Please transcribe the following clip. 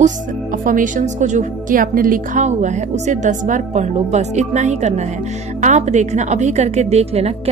उस अफर्मेशंस को जो कि आपने लिखा हुआ है उसे 10 बार पढ़ लो, बस इतना ही करना है। आप देखना, अभी करके देख लेना।